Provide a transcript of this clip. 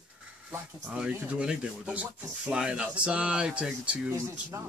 You can do anything with this. Fly it outside, take it to you.